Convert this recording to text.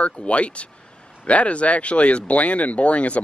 White. That is actually as bland and boring as a